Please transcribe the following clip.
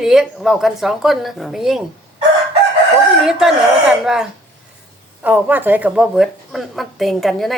หลีเว้ากันสองคนนะไม่ยิ่ง กบอีหลีต้นนี่ว่าซั่นว่า ออกมาใส่กับบ่เบิดมันเต็งกันอยู่ใน